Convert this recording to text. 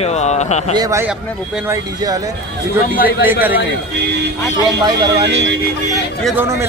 ये भाई अपने भूपेन भाई डीजे वाले, ये जो डीजे प्ले करेंगे, शुभम भाई बरवानी, ये दोनों मिल।